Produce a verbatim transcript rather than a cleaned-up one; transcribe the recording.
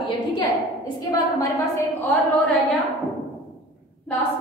है, ठीक है। इसके बाद हमारे पास एक और लॉ रह गया लास्ट।